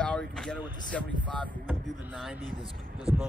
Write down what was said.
You can get it with the 75, but we do the 90. This boat.